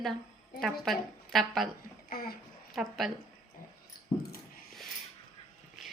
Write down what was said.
తప్పదు, తప్పదు, తప్పదు.